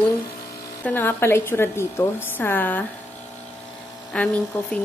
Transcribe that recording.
Ito na nga pala itsura dito sa aming coffee.